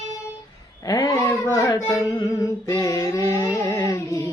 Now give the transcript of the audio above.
ऐ वतन तेरे।